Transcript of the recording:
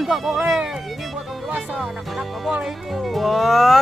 Nggak boleh, ini buat orang dewasa, anak-anak nggak boleh ikut. Wah,